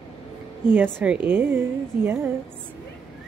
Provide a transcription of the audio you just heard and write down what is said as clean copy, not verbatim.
Yes, her is. Yes.